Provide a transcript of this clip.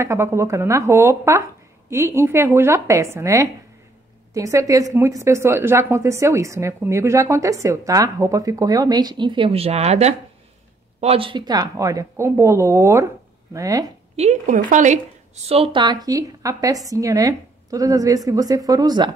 Acaba colocando na roupa e enferruja a peça, né? Tenho certeza que muitas pessoas já aconteceu isso, né? Comigo já aconteceu, tá? A roupa ficou realmente enferrujada. Pode ficar, olha, com bolor, né? E, como eu falei, soltar aqui a pecinha, né? Todas as vezes que você for usar.